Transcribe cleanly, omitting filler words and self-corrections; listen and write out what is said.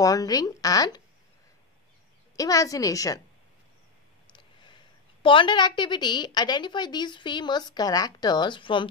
Pondering and imagination. Ponder activity, identify these famous characters from